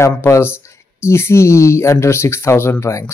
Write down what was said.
Campus ECE under 6,000 ranks.